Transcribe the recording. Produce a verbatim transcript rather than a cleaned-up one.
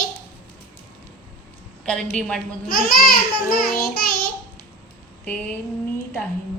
कारण डीमार्टमधून घेतलेलं. ते मीठ आहे.